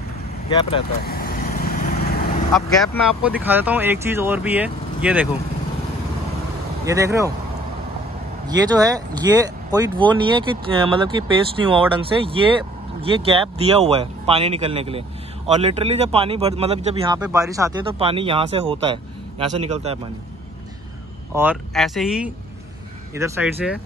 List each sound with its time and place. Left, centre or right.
0.6 s speech: centre
1.0 s vehicle: left
2.5 s speech: centre
6.9 s speech: centre
8.5 s speech: centre
21.4 s speech: centre